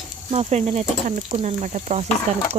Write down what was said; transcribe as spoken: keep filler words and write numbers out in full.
మా ఫ్రెండ్ని అయితే కనుక్కున్నాను అనమాట. ప్రాసెస్ కనుక్కొని.